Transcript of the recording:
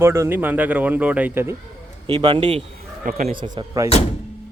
Board ఉంది మన దగ్గర, ఓన్ బోర్డు అవుతుంది ఈ బండి. ఒక్క నిమిషం సార్, ప్రైస్.